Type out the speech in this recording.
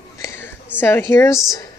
So here's